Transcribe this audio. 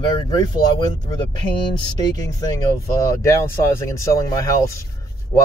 Very grateful I went through the painstaking thing of downsizing and selling my house while